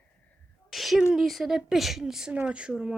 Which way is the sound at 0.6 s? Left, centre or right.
Centre.